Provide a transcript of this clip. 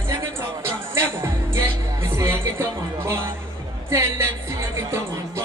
Let me come from level. Yeah, me say I get on man boy. Tell them say I get on man boy.